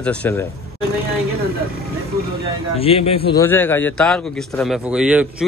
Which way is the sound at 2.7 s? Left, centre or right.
Centre.